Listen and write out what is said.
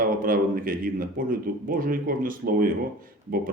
Праведника гідна погляду Божого і кожне слово його, бо.